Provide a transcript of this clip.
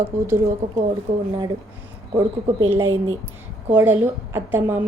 కూతురు, ఒక కొడుకు ఉన్నాడు. కొడుకుకు పెళ్ళయింది. కోడలు అత్తమామ.